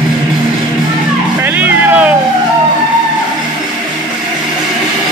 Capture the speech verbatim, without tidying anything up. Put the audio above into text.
¡Peligro!